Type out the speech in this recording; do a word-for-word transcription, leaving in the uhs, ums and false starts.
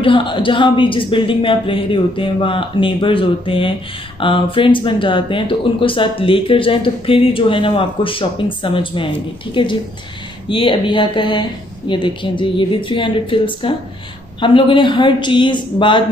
जहाँ जहाँ भी जिस बिल्डिंग में आप रह रहे होते हैं वहाँ नेबर्स होते हैं, फ्रेंड्स बन जाते हैं, तो उनको साथ लेकर जाएं तो फिर ही जो है ना वो आपको शॉपिंग समझ में आएगी। ठीक है जी। ये अबिहा का है, ये देखें जी, ये भी three hundred fils का। हम लोगों ने हर चीज़ बाद।